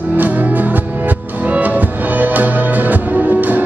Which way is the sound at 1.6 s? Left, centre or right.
Right.